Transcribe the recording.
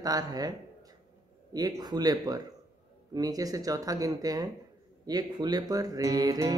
तार है ये खुले पर, नीचे से चौथा गिनते हैं, ये खुले पर रे रे।